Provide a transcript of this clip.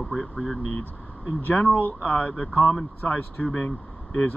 Appropriate for your needs. In general, the common size tubing is